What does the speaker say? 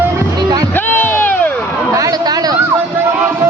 ತಾಳು ತಾಳು.